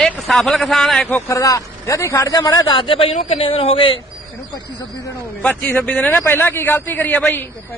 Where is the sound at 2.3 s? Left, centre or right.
Left.